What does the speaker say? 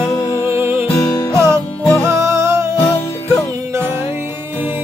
อ้างว้างข้างใน